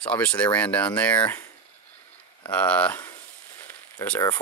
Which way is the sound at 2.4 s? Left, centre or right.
Centre.